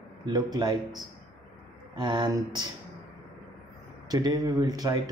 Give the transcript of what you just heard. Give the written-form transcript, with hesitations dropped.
look like, and today we will try